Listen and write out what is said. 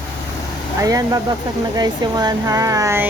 Ayan, babagsak na guys yung ulan. Hi!